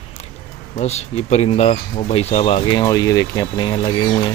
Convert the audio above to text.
बस ये परिंदा वो भाई साहब आ गए हैं और ये देखें अपने यहाँ लगे हुए हैं।